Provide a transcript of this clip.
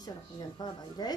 alors qu'on ne vient pas, bah, ils laissent.